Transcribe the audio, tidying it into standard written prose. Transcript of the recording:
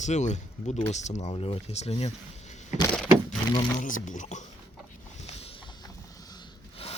Силы, буду восстанавливать. Если нет, нам на разборку.